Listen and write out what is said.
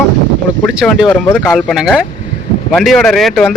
உங்களுக்கு பிடிச்ச வண்டி வரும்போது கால் பண்ணுங்கள். வண்டியோட ரேட்டு வந்து